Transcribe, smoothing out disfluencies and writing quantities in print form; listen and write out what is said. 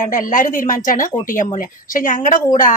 എല്ലാവരും തീരുമാനിച്ചാണ് വോട്ട് ചെയ്യാൻ പോകുന്നത്. പക്ഷെ ഞങ്ങളുടെ കൂടെ.